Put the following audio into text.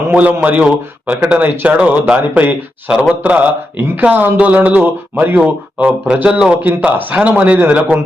వాంగ్మూలం మరియు ప్రకటన ఇచ్చాడో దానిపై సర్వత్రా ఇంకా ఆందోళనలు మరియు ప్రజల్లో ఒకంత అసహనం అనేది నెలకొంటుంది.